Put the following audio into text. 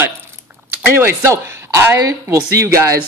Anyway, so I will see you guys.